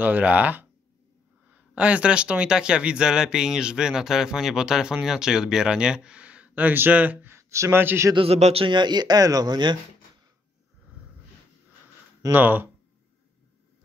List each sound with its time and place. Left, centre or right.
0.0 s speech: right
7.2 s speech: right
7.8 s speech: right
8.7 s speech: right
12.3 s speech: right